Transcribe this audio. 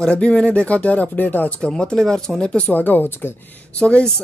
और अभी मैंने देखा तो यार अपडेट आज का, मतलब यार सोने पे सुहागा हो चुका है। So guys.